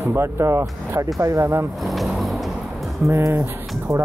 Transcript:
But 35 mm में थोड़ा।